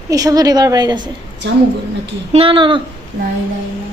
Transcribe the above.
এই শব্দটি বারবার আইতাছে। জামু বল নাকি? না না না। নাই নাই।